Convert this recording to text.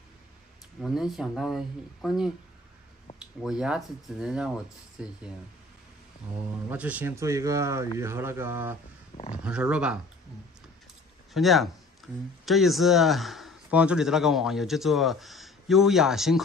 我能想到的，关键我牙齿只能让我吃这些。哦，那就先做一个鱼和那个红烧肉吧。兄弟，这一次帮助你的那个网友叫做优雅星空。